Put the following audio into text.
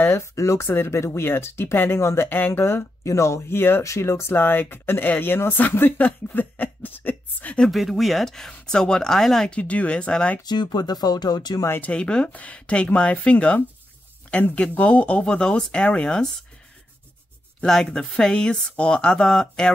Looks a little bit weird, depending on the angle. You know, here she looks like an alien or something like that. It's a bit weird. So what I like to do is I like to put the photo to my table, take my finger and go over those areas like the face or other